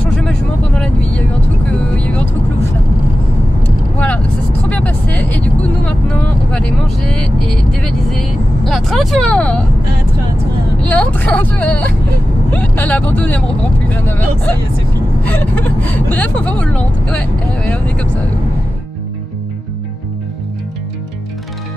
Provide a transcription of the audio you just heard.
Changé ma jument pendant la nuit, il y a eu un truc louche là. Voilà, ça s'est trop bien passé et du coup nous maintenant on va aller manger et dévaliser la train. La train. Elle a abandonné, elle me reprend plus rien. Non, ça y est, c'est fini. Bref, on va au Land. Ouais, on est comme ça.